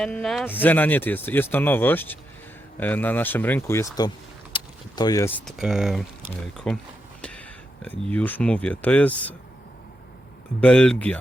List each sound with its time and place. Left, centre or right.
0.0 s speech: centre
4.5 s a sound: centre
5.5 s speech: centre
10.6 s speech: centre